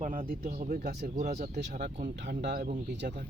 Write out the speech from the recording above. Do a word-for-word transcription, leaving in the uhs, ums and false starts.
পানা দিতে হবে গাছের গোড়া যাতে সারাক্ষণ ঠান্ডা এবং ভিজা থাকে।